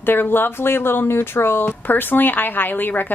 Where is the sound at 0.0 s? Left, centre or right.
Left.